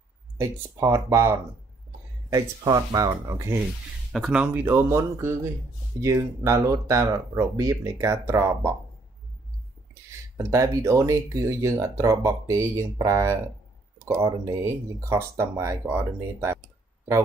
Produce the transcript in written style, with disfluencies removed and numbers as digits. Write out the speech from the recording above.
Export bound export bound។ OK នៅក្នុងវីដេអូមុនគឺយើង download តាមរបៀបនៃការ Dropbox ប៉ុន្តែវីដេអូនេះគឺយើងអត់ Dropbox ទេយើងប្រើ coordinate យើង customize coordinate តែ។